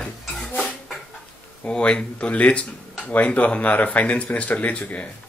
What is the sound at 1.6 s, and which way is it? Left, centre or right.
Speech, left.